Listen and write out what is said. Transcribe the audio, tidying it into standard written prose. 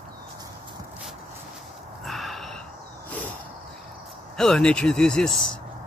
Hello, nature enthusiasts.